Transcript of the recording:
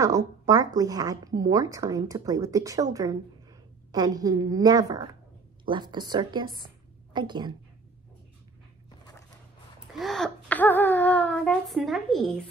Now, Barklee had more time to play with the children, and he never left the circus again. Ah, that's nice.